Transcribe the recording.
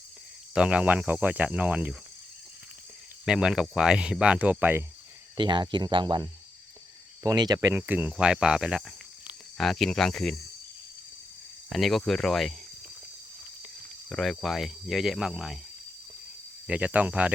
ตอนกลางวันเขาก็จะนอนอยู่ ไม่เหมือนกับควายบ้านทั่วไปที่หากินกลางวัน พวกนี้จะเป็นกึ่งควายป่าไปแล้ว หากินกลางคืน อันนี้ก็คือรอยควายเยอะแยะมากมาย เดี๋ยวจะต้องพา